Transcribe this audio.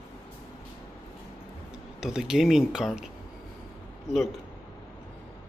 To the gaming card. Look.